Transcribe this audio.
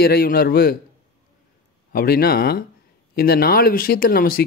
இறையுணர்வு அப்படின்னா இந்த 4 விஷயத்தில் நம்ம.